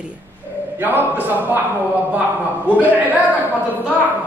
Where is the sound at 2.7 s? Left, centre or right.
Right.